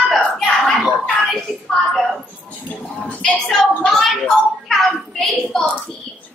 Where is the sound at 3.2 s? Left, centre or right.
Centre.